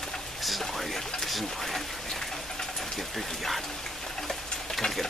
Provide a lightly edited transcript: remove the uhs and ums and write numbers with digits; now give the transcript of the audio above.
This isn't quite it. This isn't quite it. Gotta get a bigger yacht. Gotta get a